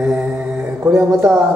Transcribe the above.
これはまた。